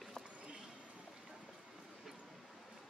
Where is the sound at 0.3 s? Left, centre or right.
Right.